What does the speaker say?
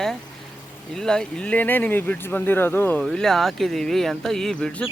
ಇಲ್ಲ, ಇಲ್ಲೇನೆ ನಿಮಗೆ ಬ್ರಿಡ್ಜ್ ಬಂದಿರೋದು, ಇಲ್ಲೇ ಹಾಕಿದ್ದೀವಿ ಅಂತ ಈ ಬ್ರಿಡ್ಜ್.